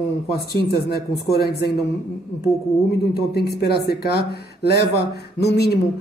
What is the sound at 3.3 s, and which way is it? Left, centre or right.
Speech, left.